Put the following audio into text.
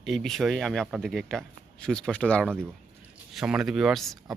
এই বিষয়ে আমি আপনাদেরকে একটা সুস্পষ্ট ধারণা দিব। সম্মানিত ভিউয়ার্স,